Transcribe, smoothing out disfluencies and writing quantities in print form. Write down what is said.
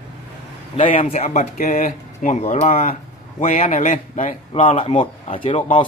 Đây em sẽ bật cái nguồn của loa WS này lên. Đây, loa loại 1 ở chế độ bao.